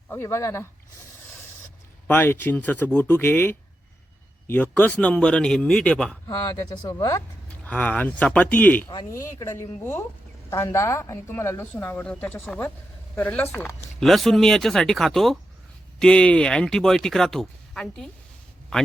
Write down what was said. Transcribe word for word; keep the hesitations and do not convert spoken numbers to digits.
अहो, हे बघा ना. पाय चिंचाचं बोटूक हे एकच नंबर आणि हे मीठ आहे पहा. हा, त्याच्यासोबत. हा, आणि चपाती आहे. आणि इकडं लिंबू, कांदा आणि तुम्हाला लसूण आवडतो त्याच्यासोबत तर लसूण. लसूण मी याच्यासाठी खातो, ते अँटीबायोटिक राहतो. आणि ती.